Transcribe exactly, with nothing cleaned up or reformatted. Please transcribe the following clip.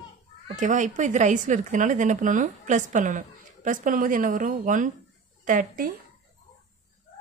ஓகேவா? இப்போ இது ரைஸில் இருக்கிறதுனால இது என்ன பண்ணணும்? ப்ளஸ் பண்ணணும். ப்ளஸ் பண்ணும்போது என்ன வரும்? One thirty.